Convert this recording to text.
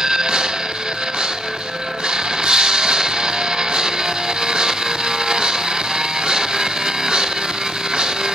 (no speech)